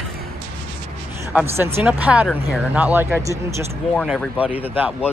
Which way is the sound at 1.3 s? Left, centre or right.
Centre.